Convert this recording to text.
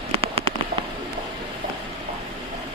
(no speech)